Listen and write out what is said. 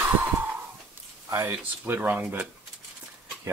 I split wrong, but yeah.